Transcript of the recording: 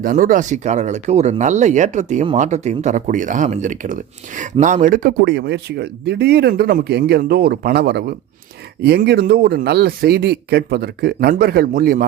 தனுராசிக்காரர்களுக்கு ஒரு நல்ல ஏற்றத்தையும் மாற்றத்தையும் தரக்கூடியதாக அமைந்திருக்கிறது. நாம் எடுக்கக்கூடிய முயற்சிகள் திடீரென்று நமக்கு எங்கிருந்தோ ஒரு பணவரவு, எங்கிருந்தோ ஒரு நல்ல செய்தி கேட்பதற்கு நண்பர்கள் மூலியமாக.